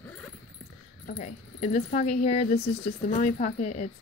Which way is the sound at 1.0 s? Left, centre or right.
Left.